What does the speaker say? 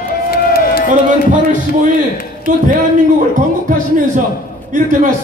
여러분, 8월 15일 또 대한민국을 건국하시면서 이렇게 말씀.